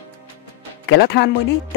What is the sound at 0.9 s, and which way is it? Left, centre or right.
Speech, left.